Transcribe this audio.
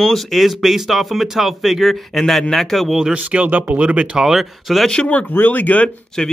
Is based off a Mattel figure, and that NECA, well, they're scaled up a little bit taller. So that should work really good. So if you